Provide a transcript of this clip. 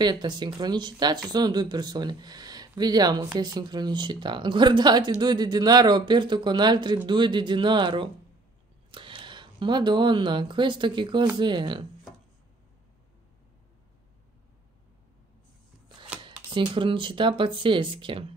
Aspetta, sincronicità, ci sono due persone. Vediamo che sincronicità. Guardate, due di denaro aperto con altri due di denaro. Madonna, questo che cos'è? Sincronicità pazzesche.